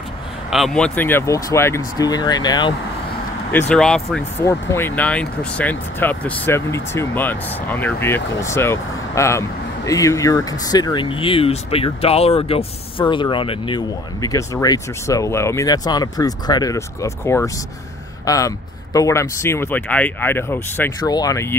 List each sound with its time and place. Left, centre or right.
0.5 s speech: centre
3.5 s speech: centre